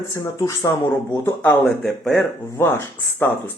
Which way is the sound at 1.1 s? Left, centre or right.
Left.